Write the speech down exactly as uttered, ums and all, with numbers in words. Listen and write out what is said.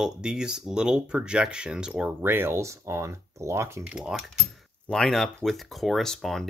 These little projections or rails on the locking block line up with corresponding